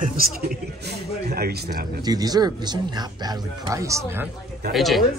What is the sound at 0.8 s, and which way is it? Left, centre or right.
A man's voice, right.